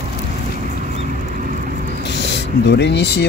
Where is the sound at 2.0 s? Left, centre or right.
Left.